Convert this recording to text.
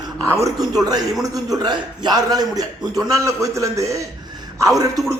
அவருக்கும் சொல்கிறேன், இவனுக்கும் சொல்கிறேன், யாருனாலையும் முடியாது. இவன் சொன்னான்ல குவைத்துலேருந்து அவர் எடுத்து கொடுக்க.